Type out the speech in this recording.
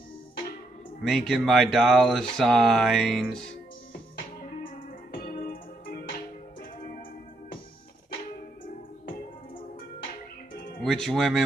Making my dollar signs. Which women